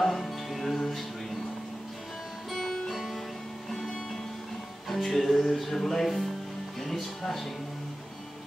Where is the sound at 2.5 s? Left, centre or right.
Centre.